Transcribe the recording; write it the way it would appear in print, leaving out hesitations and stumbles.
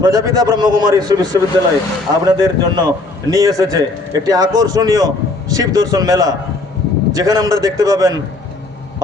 প্রজাপিতা ব্রহ্মকুমারী বিশ্ববিদ্যালয় আপনাদের জন্য নিয়ে এসেছে একটি আকর্ষণীয় শিব দর্শন মেলা, যেখানে আপনারা দেখতে পাবেন।